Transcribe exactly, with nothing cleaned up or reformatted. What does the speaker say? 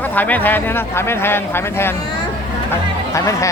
ก็ถ่ายแม่แทนเนี่ยนะถ่ายแม่แทนถ่ายแม่แทน ถ่ายแม่แทน.